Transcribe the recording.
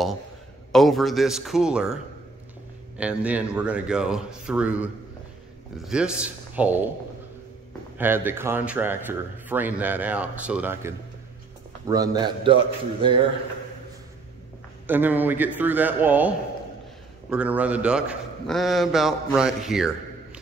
Over this cooler, and then we're gonna go through this hole. Had the contractor frame that out so that I could run that duct through there. And then when we get through that wall, we're gonna run the duct about right here.